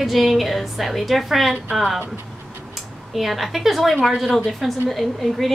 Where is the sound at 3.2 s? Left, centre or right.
Centre.